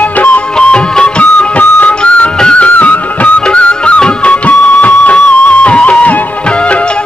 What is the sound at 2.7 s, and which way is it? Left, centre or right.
Music, left.